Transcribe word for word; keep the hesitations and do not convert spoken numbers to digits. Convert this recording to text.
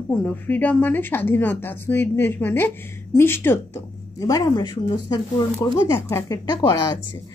Freedom মানে স্বাধীনতা, sweetness মানে মিষ্টত্ব। এবার আমরা শূন্যস্থান পূরণ করব। দেখো, এক একটা করা আছে।